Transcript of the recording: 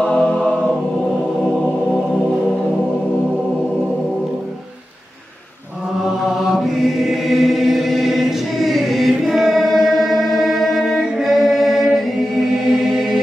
Amici miei, venite.